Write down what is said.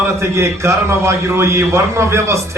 ಕಾರಣವಾಗಿರುವ ಈ ವರ್ಣ ವ್ಯವಸ್ಥೆ.